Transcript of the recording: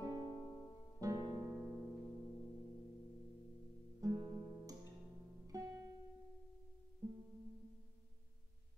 (no speech)